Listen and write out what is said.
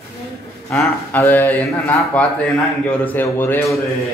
அது என்னன்னா பார்த்தீங்கன்னா இங்கே ஒரே ஒரு.